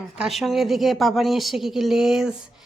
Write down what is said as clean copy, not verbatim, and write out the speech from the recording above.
তার সঙ্গে এদিকে পাপা নিয়ে এসছে কি কি লেস।